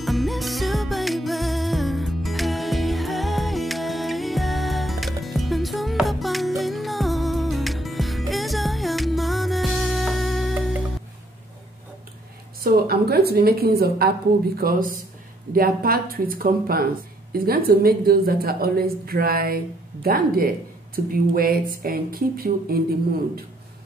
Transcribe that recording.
I miss you, baby. Hey, hey, yeah, yeah. 난 좀 더 빨리 널 잊어야만 해. So I'm going to be making use of apple because they are packed with compounds. It's going to make those that are always dry down there to be wet and keep you in the mood.